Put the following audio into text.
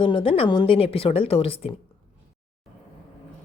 ಅನ್ನೋದನ್ನು ನಾನು ಮುಂದಿನ ಎಪಿಸೋಡಲ್ಲಿ ತೋರಿಸ್ತೀನಿ.